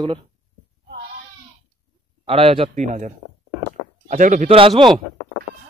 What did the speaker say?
এগুলোর? 2500, 3000। আচ্ছা, একটু ভিতরে আসবো?